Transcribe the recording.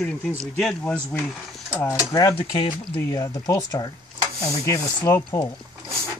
Things we did was we grabbed the cable, the pull start, and we gave it a slow pull.